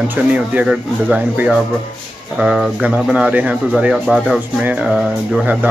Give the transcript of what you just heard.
Tension नहीं होती। अगर डिज़ाइन कोई आप घना बना रहे हैं तो ज़ाहिर बात है उसमें जो है।